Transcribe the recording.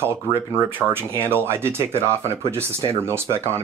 Grip and Rip charging handle. I did take that off and I put just the standard mil-spec on.